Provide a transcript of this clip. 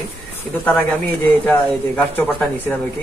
কিন্তু তার আগে আমি এই যে এটা, এই যে ঘাস চপারটা নিয়েছিলাম আর কি।